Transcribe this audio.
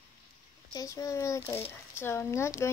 It tastes really, really good. So I'm not going.